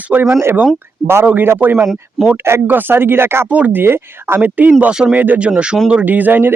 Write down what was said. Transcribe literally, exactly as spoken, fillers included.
পরিমাণ এবং বারো গিরা পরিমাণ, মোট এক গজ চার গিরা কাপড় দিয়ে আমি তিন বছর মেয়েদের জন্য সুন্দর ডিজাইনের।